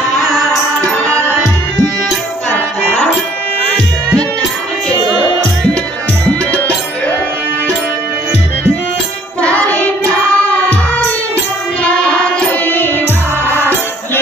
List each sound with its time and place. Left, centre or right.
0.9 s music: centre
9.4 s singing: centre
10.3 s music: left
11.8 s child singing: centre
12.6 s music: left